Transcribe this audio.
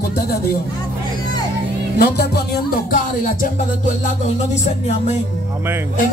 Usted de Dios. No esté poniendo cara y la chemba de tu lado y no dice ni amén. Amén.